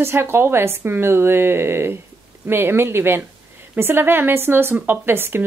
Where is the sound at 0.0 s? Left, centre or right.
Right.